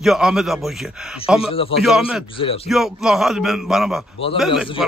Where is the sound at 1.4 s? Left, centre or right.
Centre.